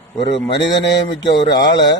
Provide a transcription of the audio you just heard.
ஒரு மனிதநேயமிக்க ஒரு ஆளை.